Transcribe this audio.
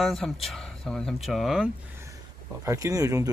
43,000, 43,000. 밝기는 이 정도.